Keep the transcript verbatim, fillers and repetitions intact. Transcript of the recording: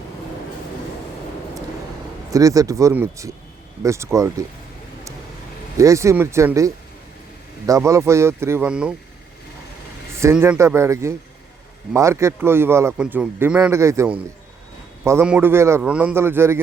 Three thirty four మిర్చి best quality. AC మిర్చి అండి, double five three one Syngenta Byadgi. మార్కెట్లో ఇవాళ కొంచెం డిమాండ్గా అయితే ఉంది. పదమూడు వేల రెండు వందలు జరిగింది.